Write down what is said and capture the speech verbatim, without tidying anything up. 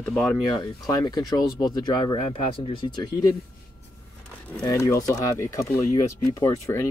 At the bottom you got your climate controls. Both the driver and passenger seats are heated. And you also have a couple of U S B ports for any